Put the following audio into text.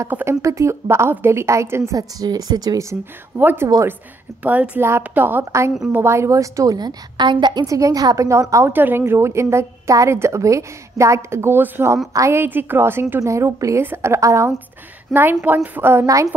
Of empathy of Delhiites in such situation. What's worse, Pearl's laptop and mobile were stolen, and the incident happened on Outer Ring Road in the carriageway that goes from IIT crossing to Nehru Place around 9:45.